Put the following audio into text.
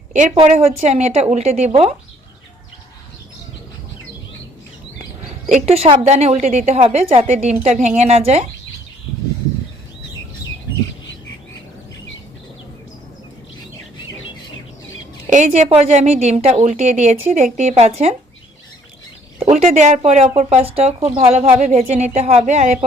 এরপরে হচ্ছে আমি এটা উল্টে দিব। একটু সাবধানে উল্টে দিতে হবে যাতে ডিমটা ভেঙে না যায়। এই যে পর্যায়ে আমি ডিমটা উল্টিয়ে দিয়েছি, দেখতেই পাচ্ছেন। উল্টে দেওয়ার পরে অপর পাশটাও খুব ভালোভাবে ভেজে নিতে হবে। আর এ